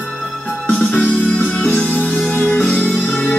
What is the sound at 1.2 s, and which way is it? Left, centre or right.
Music, left.